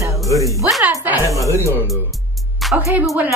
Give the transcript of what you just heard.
Hoodie. What did I say? I had my hoodie on though. Okay, but what did